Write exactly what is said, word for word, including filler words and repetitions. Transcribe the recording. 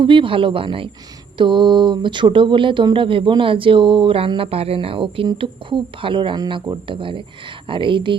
খুবই ভালো বানায়। তো ছোটো বলে তোমরা ভেবো না যে ও রান্না পারে না, ও কিন্তু খুব ভালো রান্না করতে পারে। আর এই দিক।